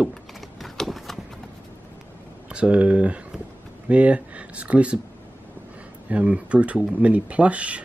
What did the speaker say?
So there, exclusive Brootle mini plush.